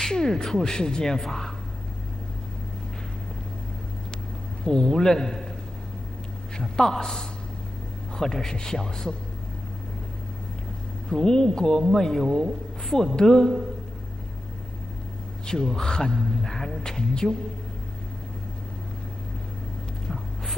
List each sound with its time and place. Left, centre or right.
0.1 s speech: left
4.6 s speech: left
6.6 s a man's voice: centre
11.1 s a man's voice: left
15.4 s a man's voice: left